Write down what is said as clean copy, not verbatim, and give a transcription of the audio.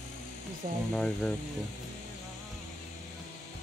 Lai vel khu.